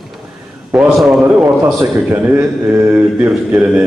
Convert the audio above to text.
Boğaz havaları Orta Asya kökeni bir geleneğe.